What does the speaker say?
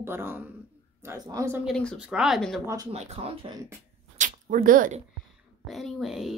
But as long as I'm getting subscribed and they're watching my content, we're good. But anyway,